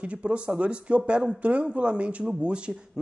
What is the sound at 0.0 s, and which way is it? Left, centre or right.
A man's voice, right.